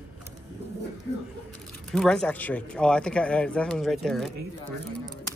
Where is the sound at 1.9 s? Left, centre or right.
Centre.